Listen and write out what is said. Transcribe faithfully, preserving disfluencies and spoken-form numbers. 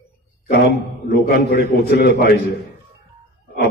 काम लोकांकडे पोहोचलेलं पाहिजे.